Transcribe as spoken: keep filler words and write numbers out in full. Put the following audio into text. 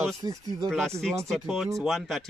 sixty, plus sixty pots, one thirty.